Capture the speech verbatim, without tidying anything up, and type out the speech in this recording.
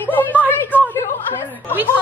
Oh my god! We